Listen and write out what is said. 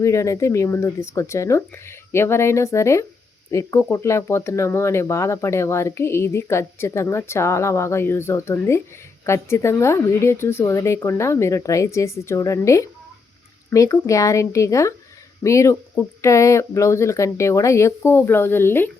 వీడియోనైతే మీ ముందుకు తీసుకొచ్చాను. ఎవరైనా సరే ఎక్కువ కుట్టలేకపోతున్నాము అనే బాధపడే వారికి ఇది ఖచ్చితంగా చాలా బాగా యూజ్ అవుతుంది. ఖచ్చితంగా వీడియో చూసి వదిలేయకుండా మీరు ట్రై చేసి చూడండి. మీకు గ్యారంటీగా మీరు కుట్టే బ్లౌజుల కంటే కూడా ఎక్కువ బ్లౌజుల్ని